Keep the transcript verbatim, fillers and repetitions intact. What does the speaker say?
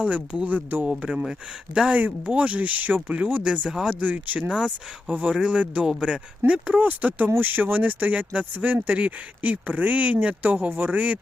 Були добрими. Дай Боже, щоб люди, згадуючи нас, говорили добре. Не просто тому, що вони стоять на цвинтарі і прийнято говорити.